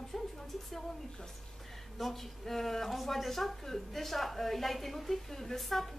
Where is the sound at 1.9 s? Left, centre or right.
Centre.